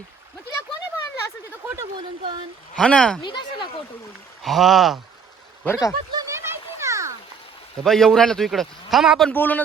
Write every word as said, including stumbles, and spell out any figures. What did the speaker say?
मग तिला कोणी बांधलं असेल तिथं खोटं बोलून पण? हा ना. मी कशाला खोटं बोलू? हा, बर का. पतलू नाही माहिती ना. हे बाई, येऊ राहिला तू इकडं. थांब, आपण बोलू ना.